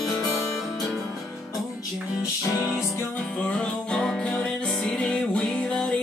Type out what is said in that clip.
Oh, Jenny, she's gone for a walk out in the city without.